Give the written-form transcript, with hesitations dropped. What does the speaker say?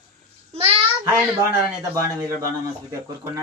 Hi అండి, బాగున్నారని అయితే బాగున్నా, మీరు కూడా బాగున్నా మనస్ఫూర్తిగా కోరుకున్నాను.